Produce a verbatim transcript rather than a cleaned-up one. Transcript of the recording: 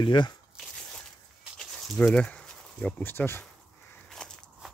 Geliyor. Böyle yapmışlar.